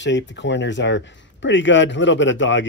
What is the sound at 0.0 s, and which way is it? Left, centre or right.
Speech, left.